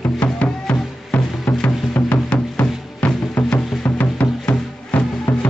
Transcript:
(no speech)